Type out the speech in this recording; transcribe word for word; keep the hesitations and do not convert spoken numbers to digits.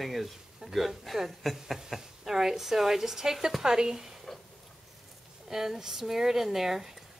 Is Okay, good. Good. All right, so I just take the putty and smear it in there.